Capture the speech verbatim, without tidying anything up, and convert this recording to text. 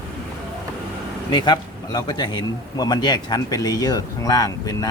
นี่ครับเราก็จะเห็นว่ามันแยกชั้นเป็น layer ข้างล่างเป็นน้ำ